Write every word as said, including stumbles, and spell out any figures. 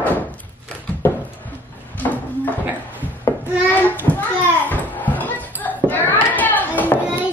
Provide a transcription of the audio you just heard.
Okay. There are no.